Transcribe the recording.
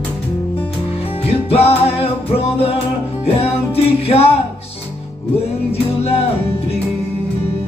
Goodbye, brother, empty hugs when you land, please.